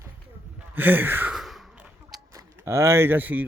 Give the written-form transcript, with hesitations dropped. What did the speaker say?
에휴. 아이 자식.